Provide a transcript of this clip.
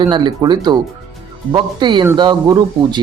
ನಲ್ಲಿ ಕುಳಿತು ಭಕ್ತಿಯಿಂದ ಗುರುಪೂಜೆ.